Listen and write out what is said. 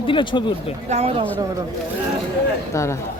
দিলে ছবি উঠবে। তারা।